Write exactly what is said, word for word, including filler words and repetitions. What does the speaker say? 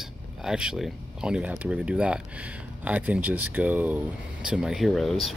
Actually, I don't even have to really do that. I can just go to my heroes.